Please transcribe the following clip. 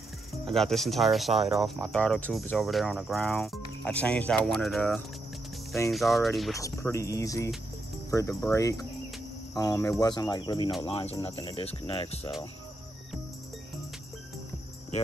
I got this entire side off. My throttle tube is over there on the ground. I changed out one of the things already, which is pretty easy for the brake. It wasn't like really no lines or nothing to disconnect, so.